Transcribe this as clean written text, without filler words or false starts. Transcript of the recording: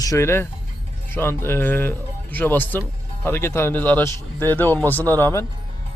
Şöyle şu an tuşa bastım. Hareket halindeyiz, araç D'de olmasına rağmen.